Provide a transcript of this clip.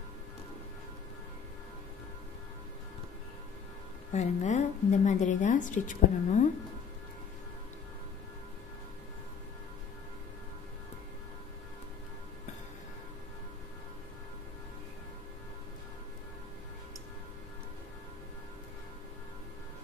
பாருங்கள், இந்த மாதிரி தான் ஸ்டிச் பண்ணணும்.